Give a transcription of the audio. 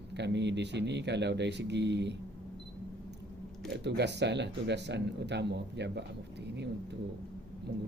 Kami di sini kalau dari segi tugasan lah, tugasan utama pejabat mufti ini untuk